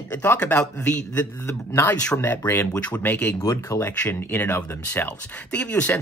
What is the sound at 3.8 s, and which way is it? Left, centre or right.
Speech, left.